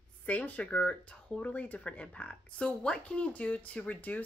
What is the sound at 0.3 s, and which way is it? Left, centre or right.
Speech, left.